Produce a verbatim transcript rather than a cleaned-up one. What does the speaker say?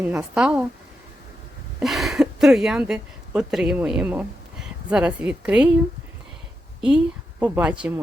Настала, троянди отримуємо. Зараз відкрию і побачимо.